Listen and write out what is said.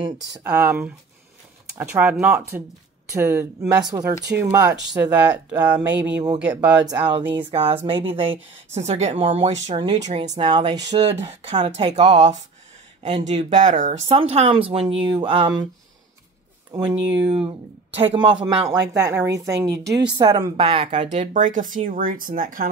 I tried not to mess with her too much so that maybe we'll get buds out of these guys. Maybe they, since they're getting more moisture and nutrients now, they should kind of take off and do better. Sometimes when you take them off a mount like that and everything, you do set them back. I did break a few roots and that kind